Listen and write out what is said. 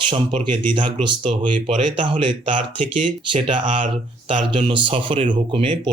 সম্পর্কে দ্বিধাগ্রস্ত হয়ে পড়ে, তাহলে তার থেকে সেটা আর তার জন্য সফরের হুকুমে।